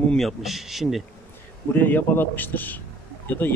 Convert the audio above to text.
Mum yapmış. Şimdi buraya ya bal atmıştır ya da